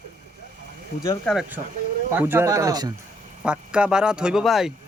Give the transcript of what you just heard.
পূজার কালেকশন। পূজার কালেকশন পাক্কা বারাত হইব ভাই।